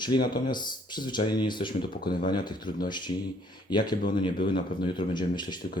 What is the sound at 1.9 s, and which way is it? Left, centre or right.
Speech, left.